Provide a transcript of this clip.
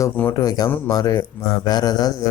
Soap மட்டும் வைக்காமல் வேறு ஏதாவது.